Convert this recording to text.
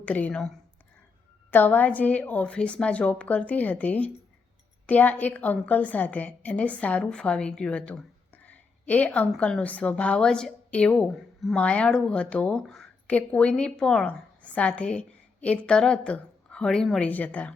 પુત્રીનો. તવા જે ઓફિસમાં જોબ કરતી હતી ત્યાં એક અંકલ સાથે એને સારું ફાવી ગયું હતું. એ અંકલનો સ્વભાવ જ એવો માયાળુ હતો કે કોઈની પણ સાથે એ તરત હળીમળી જતા.